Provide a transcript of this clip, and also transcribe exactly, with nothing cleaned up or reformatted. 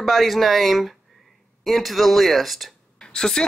Everybody's name into the list. So since